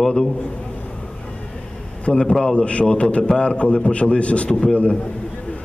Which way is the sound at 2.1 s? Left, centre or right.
Centre.